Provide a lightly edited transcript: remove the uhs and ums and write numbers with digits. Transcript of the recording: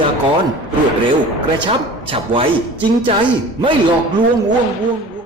ากร รวดเร็ว กระชับ ฉับไว จริงใจ ไม่หลอกลวงวงวงวง